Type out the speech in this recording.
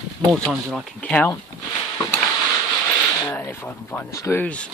More times than I can count. And if I can find the screws.